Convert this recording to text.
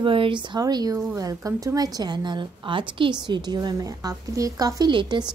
Viewers, how are you? Welcome to my channel. आज की इस वीडियो में मैं आपके लिए काफ़ी लेटेस्ट।